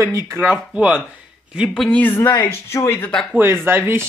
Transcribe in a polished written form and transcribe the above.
Микрофон, либо не знаешь, что это такое за вещь.